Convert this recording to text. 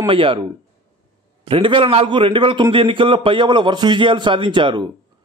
అయ్యారు. 2004, 2009 ఎన్నికల్లో పయ్యావుల వరుస విజయాలు సాధించారు.